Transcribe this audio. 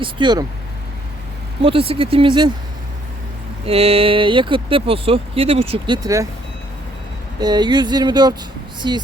İstiyorum. Motosikletimizin yakıt deposu 7,5 litre, 124 cc.